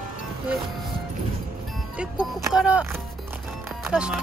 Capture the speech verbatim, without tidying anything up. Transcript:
で、でここから確か。